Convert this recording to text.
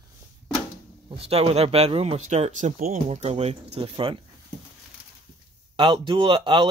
We'll start with our bedroom. We'll start simple and work our way to the front. Dual